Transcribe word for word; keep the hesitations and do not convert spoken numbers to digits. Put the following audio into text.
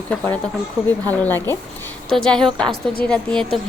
পড়ে তখন খুবই ভালো লাগে। তো যাই হোক, আস্ত জিরা দিয়ে তো।